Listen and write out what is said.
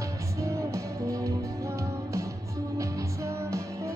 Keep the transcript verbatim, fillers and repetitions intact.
先不要。